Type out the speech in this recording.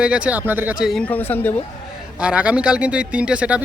হয়ে গেছে, আপনাদের কাছে ইনফরমেশান দেবো। আর আগামীকাল কিন্তু এই তিনটে সেট।